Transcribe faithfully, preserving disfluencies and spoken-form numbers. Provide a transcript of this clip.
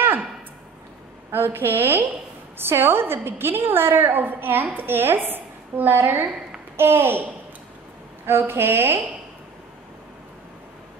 Ant. Okay, so the beginning letter of ant is letter A. Okay.